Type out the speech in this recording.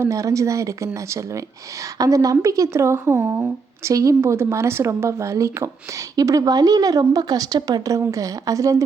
நிறைஞ்சு தான் இருக்குன்னு நான் சொல்லுவேன். அந்த நம்பிக்கை துரோகம் செய்யும்போது மனசு ரொம்ப வலிக்கும். இப்படி வலியில் ரொம்ப கஷ்டப்படுறவங்க அதுலேருந்து.